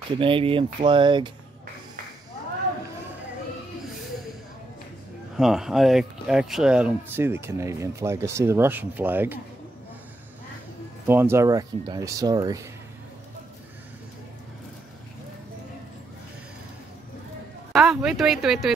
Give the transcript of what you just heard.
Canadian flag. Huh, I don't see the Canadian flag. I see the Russian flag. The ones I recognize, sorry. Ah, wait, wait, wait, wait.